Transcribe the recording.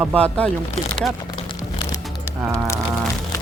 Bata, yung KitKat.